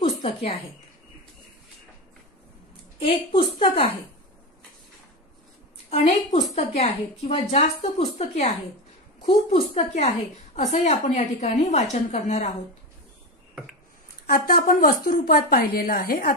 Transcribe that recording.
पुस्तके आहेत, एक पुस्तक आहे, अनेक पुस्तके आहेत किंवा जास्त पुस्तके आहेत, खूप पुस्तके आहे असंही आपण या ठिकाणी वाचन करणार आहोत. आता आपण वस्तुरूपात पाहिलेलं आहे.